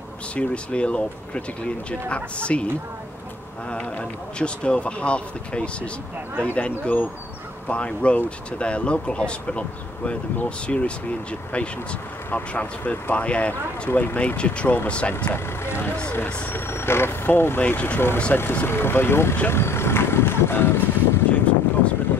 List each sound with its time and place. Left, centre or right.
0.4 s speech: centre
4.4 s speech: centre
12.3 s speech: left
13.8 s speech: left
14.1 s speech: left
15.3 s speech: left
17.6 s speech: left
19.4 s boat: left
21.3 s vehicle: left